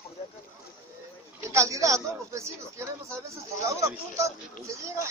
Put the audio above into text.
De calidad, ¿no? Los vecinos queremos a veces, en la hora punta se llega.